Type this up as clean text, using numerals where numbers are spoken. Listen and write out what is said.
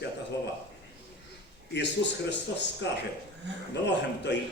П'ята глава. Ісус Христос скаже многим той.